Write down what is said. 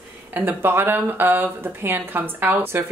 And the bottom of the pan comes out. So if